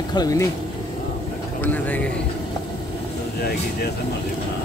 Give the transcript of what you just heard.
खड़ भी नहीं उड़ने देंगे। चल जाएगी जैसे मर्जी बना।